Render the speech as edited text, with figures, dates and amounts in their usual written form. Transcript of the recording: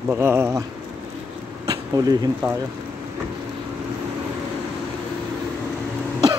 Baka hulihin tayo.